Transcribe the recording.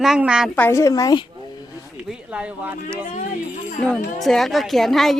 นั่งนานไปใช่ไหม วิไลวันดวงศรี นู่นเสือก็เขียนให้